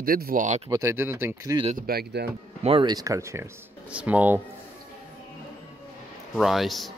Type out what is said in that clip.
Did vlog, but I didn't include it back then. More race car chairs. Small rice.